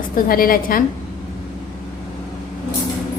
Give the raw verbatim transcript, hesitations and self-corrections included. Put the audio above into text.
मस्त झालेला आहे छान.